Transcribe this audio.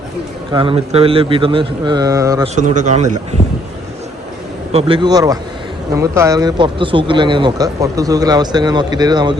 കാരണം ഇത്ര വലിയ വീടൊന്നും റഷൊന്നും ഇവിടെ കാണുന്നില്ല, പബ്ലിക് കുറവാണ്. നമ്മൾ താഴെ പുറത്ത് സൂക്കിൽ എങ്ങനെ നോക്കാം, പുറത്ത് സൂക്കിലെ അവസ്ഥ എങ്ങനെ നോക്കിയിട്ട് നമുക്ക്.